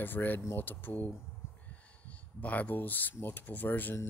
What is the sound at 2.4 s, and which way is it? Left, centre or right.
Speech, centre.